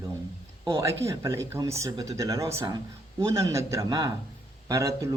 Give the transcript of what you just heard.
Oh, ay kaya pala ikaw, Mr. Bato de la Rosa, ang unang nagdrama para tulungan.